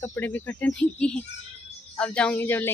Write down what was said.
कपड़े भी इकट्ठे नहीं किए, अब जाऊंगी जब।